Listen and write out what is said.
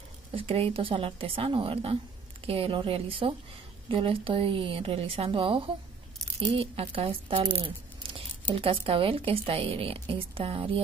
Los créditos al artesano, ¿verdad? Que lo realizó. Yo lo estoy realizando a ojo. Y acá está el cascabel que estaría.